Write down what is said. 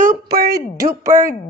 Super duper.